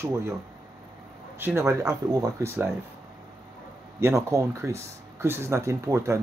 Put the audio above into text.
Show yuh. She never did haffi over Chris life. Yuh nuh count Chris. Chris is not important.